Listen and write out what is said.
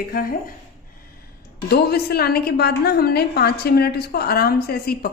देखा है। 2 विसल आने के बाद ना हमने 5-6 मिनट इसको आराम से ऐसे ही।